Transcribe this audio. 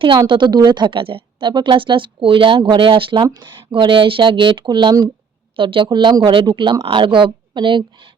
থেকে অন্তত দূরে থাকা যায়। তারপর ক্লাস ক্লাস কইরা ঘরে আসলাম। ঘরে আইসা গেট খুললাম, দরজা খুললাম, ঘরে ঢুকলাম। আর মানে।